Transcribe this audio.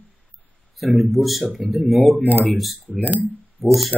So நம்மளுக்கு bootstrap வந்து note மாடியூல்ஸ்க்குள்ளே bootstrap.